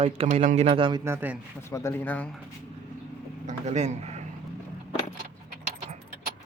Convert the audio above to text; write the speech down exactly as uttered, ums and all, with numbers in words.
Kahit kamay lang ginagamit natin, mas madali nang tanggalin.